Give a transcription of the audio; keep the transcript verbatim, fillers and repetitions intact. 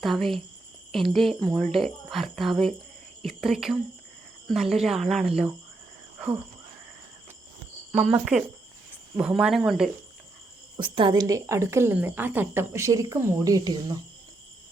കർത്താവേ, എന്റെ മോളുടെ ഭർത്താവ് ഇത്രയ്ക്കും നല്ലൊരാളാണല്ലോ. ഹോ, മമ്മക്ക് ബഹുമാനം കൊണ്ട് ഉസ്താദിന്റെ അടുക്കൽ നിന്ന് ആ തട്ടം ശരിക്കും മൂടിയിട്ടിരുന്നു.